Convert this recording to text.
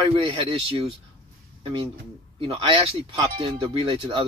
Relay had issues. I mean, you know, I actually popped in the relay to the other.